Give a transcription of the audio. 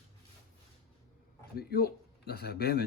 요 나사요. 맨.